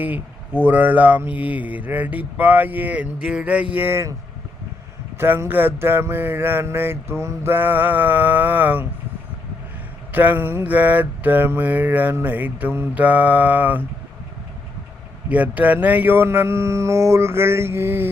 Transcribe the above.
உரளாம் ஈரடிப்பாயேந்திடையே தங்க தமிழனை துந்தாங் தங்க தமிழனை துந்தாங் எத்தனையோ நன்னூல்கள்.